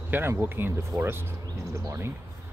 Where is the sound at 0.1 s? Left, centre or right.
Right.